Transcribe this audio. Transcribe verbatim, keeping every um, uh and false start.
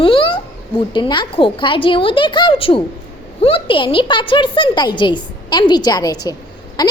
હું બૂટના ખોખા જેવો દેખાઉં છું, હું તેની પાછળ સંતાઈ જઈશ, એમ વિચારે છે. અને.